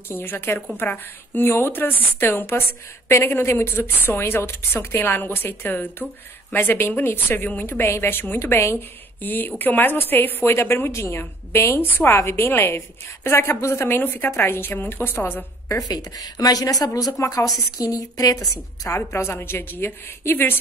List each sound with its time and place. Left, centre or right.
0.1 s a woman's voice: left
8.4 s a woman's voice: left
9.2 s a woman's voice: left
15.9 s a woman's voice: left
17.2 s a woman's voice: left
18.9 s a woman's voice: left